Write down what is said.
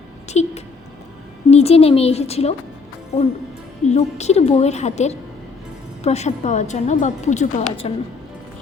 ঠিক নিজে নেমে এসেছিল ও লক্ষ্মীর বউয়ের হাতের প্রসাদ পাওয়ার জন্য বা পুজো পাওয়ার জন্য।